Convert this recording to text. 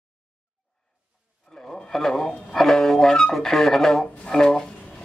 Hello, hello, hello, 1 2 3, hello, hello.